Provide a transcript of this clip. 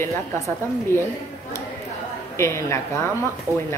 En la casa también, en la cama o en la